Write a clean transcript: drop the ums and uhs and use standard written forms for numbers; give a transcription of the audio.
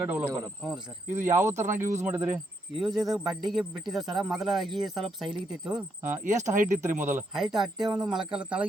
Developer. ಹ್ಞೂ ರೀ sir. ಇದು ಯಾವ ತರನಾಗಿ ಯೂಸ್ ಮಾಡಿದ್ರಿ? ಯೂಸ್ ಇದು ಬಡ್ಡಿಗೆ ಬಿಟ್ಟಿದ್ದೇವೆ ಸರ್. ಮೊದಲ ಅಗಿ ಸ್ವಲ್ಪ ಸೈಲಿಗ್ತಿತ್ತು. ಎಷ್ಟು ಹೈಟ್ ಇತ್ರಿ ಮೊದಲು? ಹೈಟ್ ಅಟ್ಟೆ ಒಂದು ಮೊಳಕಾಲ ತಳಗ.